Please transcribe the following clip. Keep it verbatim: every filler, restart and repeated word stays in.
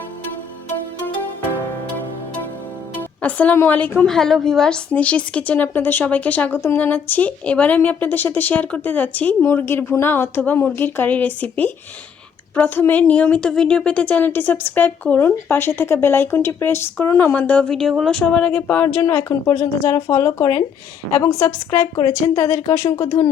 আসসালামু আলাইকুম, hello viewers, Nishi's kitchen আপনাদের সবাইকে স্বাগতম জানাচ্ছি। এবারে আমি আপনাদের সাথে শেয়ার করতে যাচ্ছি মুরগির ভুনা অথবা মুরগির কারি রেসিপি। প্রথমে নিয়মিত ভিডিও পেতে চ্যানেলটি সাবস্ক্রাইব করুন, পাশে থাকা বেল আইকনটি প্রেস করুন আমার দেওয়া ভিডিওগুলো সবার আগে পাওয়ার জন্য। এখন পর্যন্ত যারা ফলো করেন এবং সাবস্ক্রাইব করেছেন তাদেরকে অসংখ্য ধন্যবাদ।